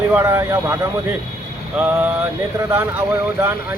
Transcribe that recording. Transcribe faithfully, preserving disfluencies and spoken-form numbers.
वाडा या भागामध्ये अ, नेत्रदान, अवयवदान आणि